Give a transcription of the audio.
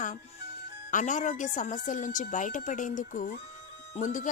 అనారోగ్య సమస్యల నుంచి బయటపడేందుకు ముందుగా.